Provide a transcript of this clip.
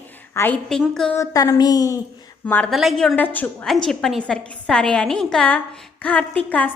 I think తను మీ మరదలయ్యి ఉండొచ్చు అని చెప్పనేసరికి సరే అని ఇంకా కార్తీక్ కాస్త.